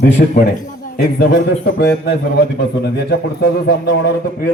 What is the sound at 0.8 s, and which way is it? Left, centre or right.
A man's voice, left.